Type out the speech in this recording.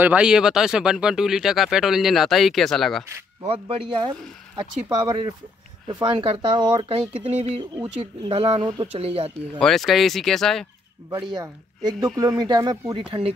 और भाई ये बताओ, इसमें 1.2 लीटर का पेट्रोल इंजन आता है, ये कैसा लगा? बहुत बढ़िया है, अच्छी पावर रिफाइन करता है और कहीं कितनी भी ऊंची ढलान हो तो चली जाती है। और इसका एसी कैसा है? बढ़िया, 1-2 किलोमीटर में पूरी ठंडी।